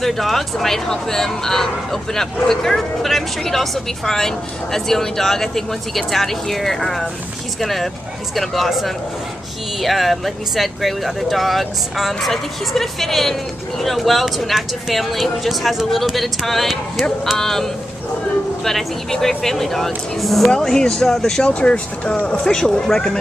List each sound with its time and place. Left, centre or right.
0.0 s speech: centre
21.5 s speech: left